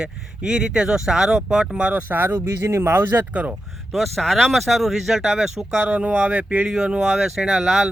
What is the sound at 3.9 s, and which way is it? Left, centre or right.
Speech, centre.